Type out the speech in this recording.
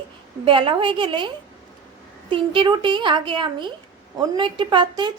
বেলা হয়ে গেলে তিনটে রুটি আগে আমি অন্য একটি পাত্রে।